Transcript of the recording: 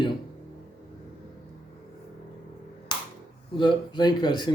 Bu da renk versin.